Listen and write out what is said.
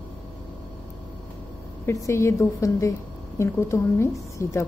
फिर से ये दो फंदे, इनको तो हमने सीधा।